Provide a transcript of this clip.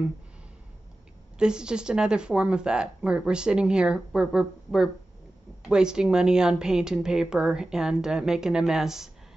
This is just another form of that. We're sitting here, we're wasting money on paint and paper and making a mess.